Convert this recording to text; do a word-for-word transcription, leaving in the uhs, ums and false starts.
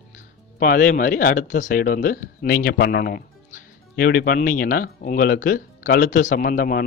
இப்போ அதே மாதிரி அடுத்த சைடு வந்து நீங்கள் பண்ணணும். இப்படி பண்ணிங்கன்னா உங்களுக்கு கழுத்து சம்மந்தமான.